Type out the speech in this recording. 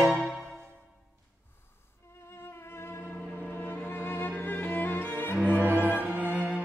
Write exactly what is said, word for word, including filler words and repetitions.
(no speech)